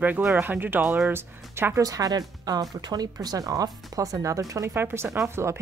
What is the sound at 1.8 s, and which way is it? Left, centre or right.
Speech, right.